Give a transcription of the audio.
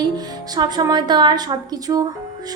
সব সময় তো আর সব কিছু।